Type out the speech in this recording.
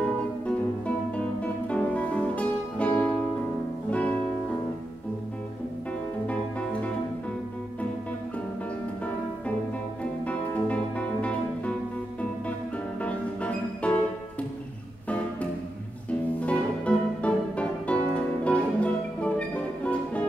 (no speech)